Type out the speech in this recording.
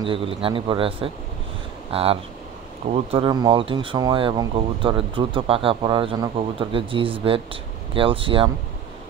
যেগুলি কানি পড়ে আছে। আর কবুতরের মল্টিং সময় এবং কবুতরের দ্রুত পাখা পড়ার জন্য কবুতরকে জিস বেড, ক্যালসিয়াম।